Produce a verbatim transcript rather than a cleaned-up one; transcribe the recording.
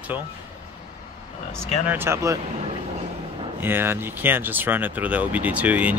Uh, scanner tablet. And you can't just run it through the O B D two. You